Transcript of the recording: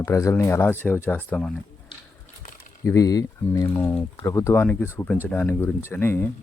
ప్రజల్ని ఎలా సేవ్ చేస్తామని. ఇవి మేము ప్రభుత్వానికి చూపించడానికి గురించని.